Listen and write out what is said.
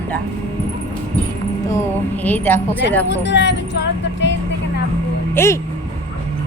তো এই দেখো, দেখো। বন্ধুরা, আমি চলন্ত ট্রেন থেকে নামবো। এই।